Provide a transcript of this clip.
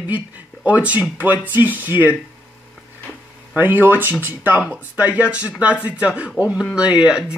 Вид очень плохие. Они очень... Там стоят 16 умные.